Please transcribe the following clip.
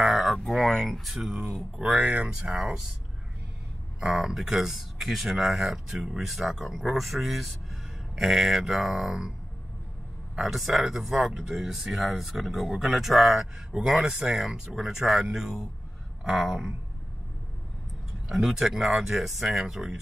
I are going to Graham's house because Keisha and I have to restock on groceries, and I decided to vlog today to see how it's going to go. We're going to Sam's. We're going to try a new technology at Sam's where you